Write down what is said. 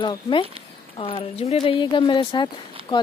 Blog में, और जुड़े रहिएगा मेरे साथ।